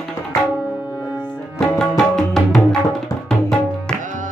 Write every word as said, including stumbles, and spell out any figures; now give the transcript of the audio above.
लज़्ज़त।